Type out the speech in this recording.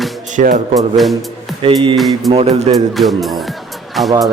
Share করবেন এই মডেলদের জন্য। আবার।